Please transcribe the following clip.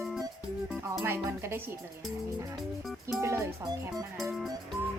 อ๋อใหม่วันก็ได้ฉีดเลยนะคะนี่นะคะ กินไปเลย2แคปนะคะ